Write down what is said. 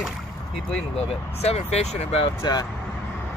He's bleeding a little bit. 7 fish in about